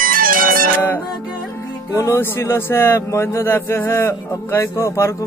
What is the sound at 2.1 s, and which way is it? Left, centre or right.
Speech, left.